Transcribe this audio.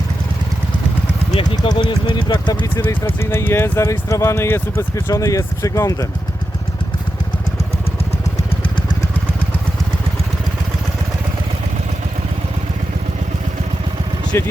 Niech nikogo nie zmyli brak tablicy rejestracyjnej. Jest zarejestrowany, jest ubezpieczony, jest z przeglądem. Siedzi.